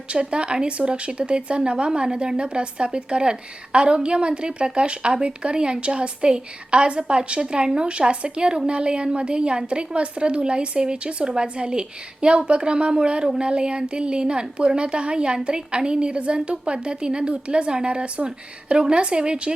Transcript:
स्वच्छता आणि सुरक्षिततेचा नवा मानदंड प्रस्थापित करत आरोग्यमंत्री प्रकाश आबिटकर यांच्या हस्ते आज 593 शासकीय रुग्णालयांमध्ये यांत्रिक वस्त्र धुलाई सेवेची सुरुवात झाली. या उपक्रमामुळे रुग्णालयांतील लिनन पूर्णतः यांत्रिक आणि निर्जंतुक पद्धतीनं धुतलं जाणार असून रुग्णसेवेची.